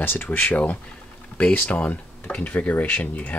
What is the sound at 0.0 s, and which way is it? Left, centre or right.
Speech, left.